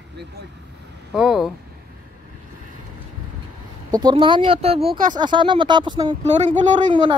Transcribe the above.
Oo. Pupurmahan niyo ito bukas. Sana matapos ng flooring muna.